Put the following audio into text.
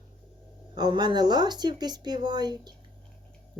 А у мене ластівки співають.